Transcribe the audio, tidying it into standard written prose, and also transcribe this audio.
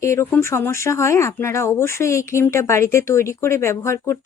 এরকম সমস্যা হয়, আপনারা অবশ্যই এই ক্রিমটা বাড়িতে তৈরি করে ব্যবহার করতে।